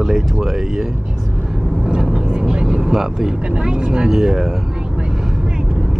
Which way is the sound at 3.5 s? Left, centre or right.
Centre.